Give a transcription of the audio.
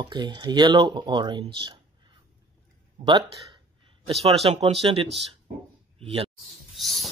Okay, yellow or orange. But as far as I'm concerned, it's yellow.